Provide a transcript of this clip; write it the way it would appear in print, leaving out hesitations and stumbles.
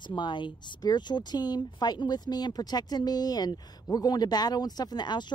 My spiritual team fighting with me and protecting me, and we're going to battle and stuff in the astral.